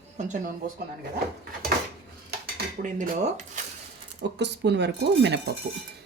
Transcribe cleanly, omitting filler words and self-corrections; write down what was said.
కొంచెం నూనె పోసుకున్నాను కదా. ఇప్పుడు ఇందులో 1 స్పూన్ వరకు మినపప్పు.